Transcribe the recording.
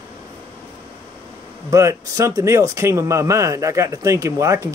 But something else came in my mind. I got to thinking, well, I can